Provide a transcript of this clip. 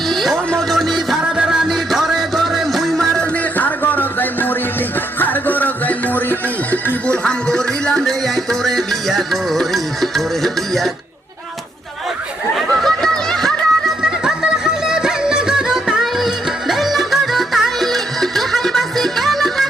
ও মদনি ফারা বেড়ানি ঘরে ঘরে মুই মারনি, আর ঘর যাই মরিলি, আর ঘর যাই মরিলি, কি বল হাম গরিলাম রে আই তোরে বিয়া গরি, তোরে বিয়া।